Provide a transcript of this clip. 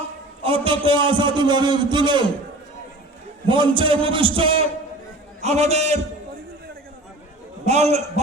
অধ্যক্ষ আসাদুল হাবিব দুলু, মঞ্চে উপবিষ্ট আমাদের।